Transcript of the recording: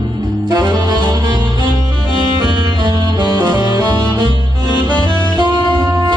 (no speech)